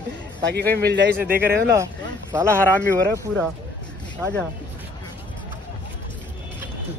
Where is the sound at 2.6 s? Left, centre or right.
Centre.